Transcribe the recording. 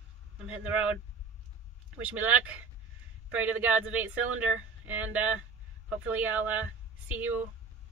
I'm hitting the road. Wish me luck. Pray to the gods of 8-cylinder, and hopefully I'll see you.